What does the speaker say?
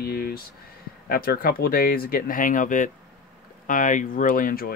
Use. After a couple of days of getting the hang of it, I really enjoy it.